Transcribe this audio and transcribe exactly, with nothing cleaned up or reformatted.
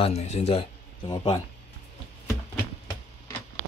呢，现在怎么办？